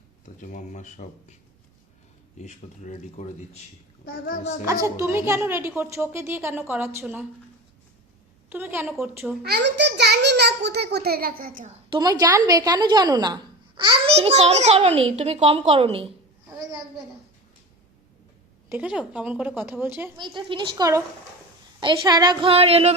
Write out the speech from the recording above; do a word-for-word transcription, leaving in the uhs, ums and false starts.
তার জন্য মাম্মা সব জিনিসপত্র রেডি করে দিচ্ছি। বাবা বাবা। আচ্ছা, তুমি কেন রেডি করছো? ওকে দিয়ে কেন করাচ্ছ না? তুমি কেন করছো? আমি তো জানি না কোথায় কোথায় রাখা যায়। তুমি জানবে, কেন জানো না? আমি তুমি কম করনি, তুমি কম করনি। আমি লাগবে না। দেখেছো কেমন করে কথা বলছে? এটা ফিনিশ করো। এই সারা ঘর এলো।